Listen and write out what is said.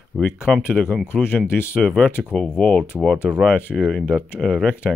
We come to the conclusion this vertical wall toward the right in that rectangle.